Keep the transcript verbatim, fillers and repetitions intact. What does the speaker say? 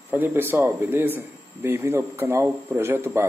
Fala aí pessoal, beleza? Bem-vindo ao canal Projeto Básico.